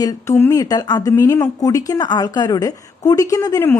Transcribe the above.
തുമ്മിയിട്ടാൽ അത് മിനിമം കുടിക്കുന്ന ആൾക്കാരോട് കുടിക്കുന്നതിന്.